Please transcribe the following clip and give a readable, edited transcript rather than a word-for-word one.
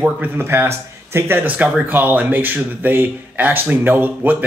Worked with in the past. Take that discovery call and make sure that they actually know what